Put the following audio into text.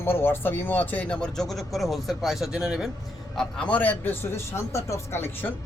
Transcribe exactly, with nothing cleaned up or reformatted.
Number WhatsApp, imo আছে, এই number যোগাযোগ করে হোলসেল প্রাইসটা জেনে নেবেন। আর আমার অ্যাড্রেস হচ্ছে শান্তা টপস কালেকশন।